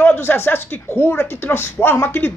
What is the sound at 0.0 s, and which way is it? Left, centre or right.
A woman's voice, left.